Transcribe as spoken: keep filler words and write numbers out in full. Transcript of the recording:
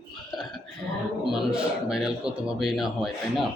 মানুষ ভাইরাল কতভাবেই না হয়, তাই না?